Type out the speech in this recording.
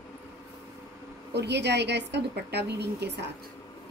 और ये जाएगा इसका दुपट्टा वीविंग के साथ।